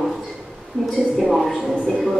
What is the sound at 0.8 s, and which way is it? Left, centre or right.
A woman's voice, centre.